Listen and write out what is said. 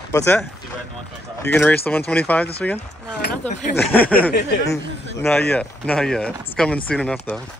What's that? You riding the 125? You going to race the 125 this weekend? No, not the 125. Not yet. Not yet. It's coming soon enough though.